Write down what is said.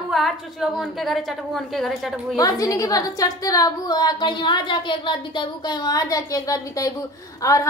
आज चुचुआबू उनके घरे चटबू, उनके घरे चटबू, ये बस जिंदगी भर तो चटते रहबू, आ कहीं वहाँ जाके एक रात बिताबू, कहीं वहाँ जाके एक रात बिताबू और।